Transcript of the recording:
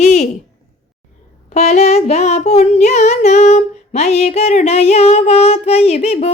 ఫలద్వా పుణ్యానాం మయి కరుణయా వా త్వయి విభో.